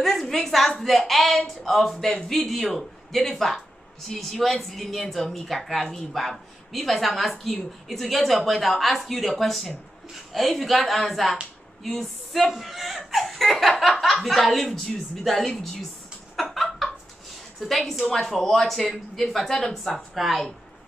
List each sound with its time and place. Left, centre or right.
0.0 s speech: centre
16.3 s a sound: centre
17.6 s speech: centre